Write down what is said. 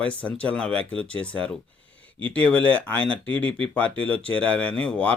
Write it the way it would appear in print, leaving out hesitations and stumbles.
సంచలన వ్యాఖ్యలు చేశారు. ఇటీవలే ఆయన టీడీపీ పార్టీలో చేరారని.